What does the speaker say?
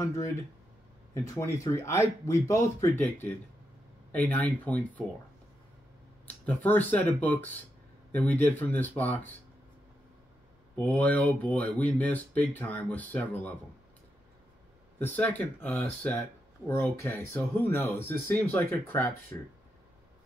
123. We both predicted a 9.4. The first set of books that we did from this box, boy, oh boy, we missed big time with several of them. The second set were okay, so who knows? This seems like a crapshoot.